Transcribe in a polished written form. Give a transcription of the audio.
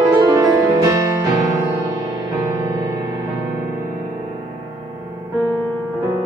(no speech)